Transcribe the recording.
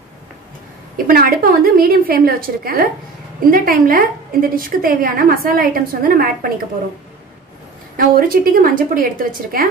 இப்போ நான் அடுப்பை வந்து மீடியம் ஃப்ளேமில் வச்சுருக்கேன். இந்த டைமில் இந்த டிஷ்க்கு தேவையான மசாலா ஐட்டம்ஸ் வந்து நம்ம ஆட் பண்ணிக்க போகிறோம். நான் ஒரு சிட்டிக்கு மஞ்சள் பொடி எடுத்து வச்சிருக்கேன்.